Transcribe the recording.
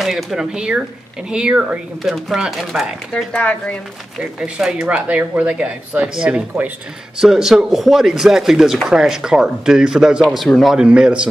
Either put them here and here, or you can put them front and back. There's diagrams. They show you right there where they go, so if you have any questions. So what exactly does a crash cart do for those of us who are not in medicine?